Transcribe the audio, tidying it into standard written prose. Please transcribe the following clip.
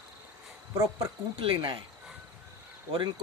Proper कूट लेना है और इनको।